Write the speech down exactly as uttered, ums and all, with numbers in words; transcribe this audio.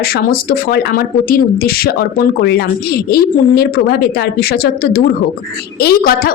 সমস্ত ফল আমার পতির উদ্দেশ্যে অর্পণ করলাম। এই পুণ্যের প্রভাবে তার পিশাচত্ব দূর হোক। এই কথা।